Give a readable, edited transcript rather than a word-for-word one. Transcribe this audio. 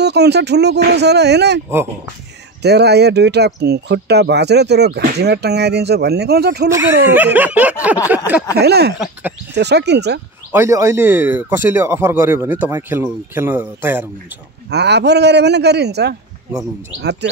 कौन सा ठुलो कुरो छ र, होइन? हो। तेरा यो दुईटा खुट्टा भाँचेर तेरो घाँटीमा टँगाइदिन्छु भन्ने कौन सा ठुलो कुरो हो, होइन? त्यो सकिन्छ। अहिले कसैले अफर गर्यो भने तपाईँ खेल्न तयार हुनुहुन्छ? अफर गऱ्यो भने गरिन्छ। गर्नुहुन्छ।